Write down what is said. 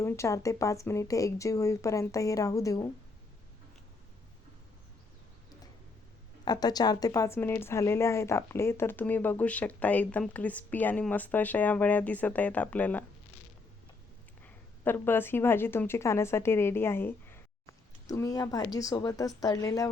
4 ते 5 मिनिट हे एकजीव होईपर्यंत हे राहू देऊ. आता 4 ते 5 मिनिट झालेले आहेत आपले. तर तुम्ही बघू शकता, एकदम क्रिस्पी आणि मस्त अशा या वड्या दिसत आहेत आपल्याला. तर बस, ही भाजी तुमची खाण्यासाठी रेडी आहे. तुम्ही या भाजीसोबतच तळलेल्या